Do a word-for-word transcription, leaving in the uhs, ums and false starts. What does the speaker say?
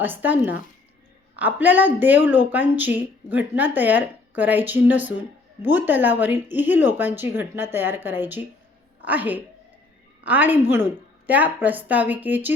असताना आपल्याला देवलोकांची घटना तयार करायची नसून भूतलावरील इहलोकांची घटना तयार करायची आहे आणि म्हणून त्या प्रस्ताविकेची.